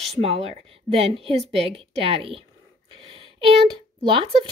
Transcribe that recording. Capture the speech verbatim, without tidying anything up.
Smaller than his big daddy. And lots of